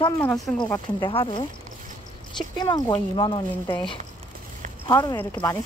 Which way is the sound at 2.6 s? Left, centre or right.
Centre.